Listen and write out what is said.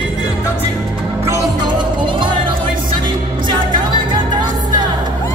たち、今度はお前らも一緒にジャカメカダンスだ。